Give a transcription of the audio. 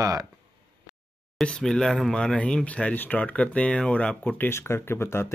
बिस्मिल्लाहिर्रहमानिर्रहीम। सहरी स्टार्ट करते हैं और आपको टेस्ट करके बताते।